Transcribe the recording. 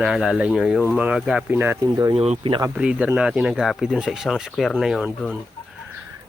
Naalala nyo, yung mga gapi natin doon, yung pinaka-breeder natin na gapi doon sa isang square na yon doon.